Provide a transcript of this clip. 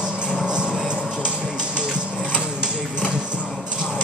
I just laugh at your face, little Larry David, 'cause I'm a